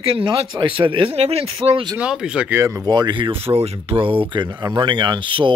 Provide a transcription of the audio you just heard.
Nuts? I said, isn't everything frozen up? He's like, yeah, my water heater froze and broke, and I'm running on solar.